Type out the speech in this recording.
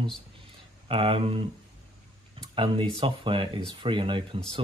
And the software is free and open source.